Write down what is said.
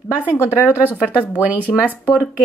Vas a encontrar otras ofertas buenísimas porque